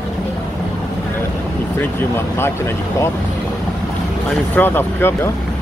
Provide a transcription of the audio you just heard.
Em frente de uma máquina de copos. I'm in front of cup.